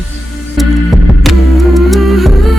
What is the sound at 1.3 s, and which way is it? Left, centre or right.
Vehicle, centre.